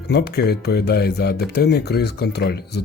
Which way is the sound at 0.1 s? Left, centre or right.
Left.